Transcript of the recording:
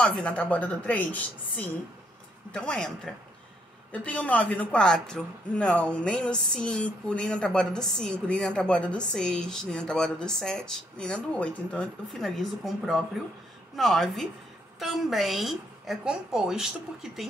9 na tabuada do 3? Sim. Então, entra. Eu tenho 9 no 4? Não, nem no 5, nem na tabuada do 5, nem na tabuada do 6, nem na tabuada do 7, nem na do 8. Então, eu finalizo com o próprio 9. Também é composto porque tem